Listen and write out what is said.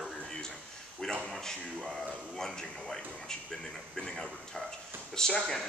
You're using. We don't want you lunging away. We want you bending over to touch. The second